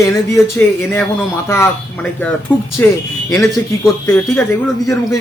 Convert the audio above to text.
এনে দিয়েছে, এনে এখনো মাথা মানে ঠুকছে, এনেছে কি করতে, ঠিক আছে, এগুলো নিজের মুখেই।